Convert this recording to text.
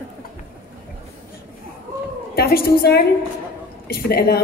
Darf ich du sagen? Ich bin Ella.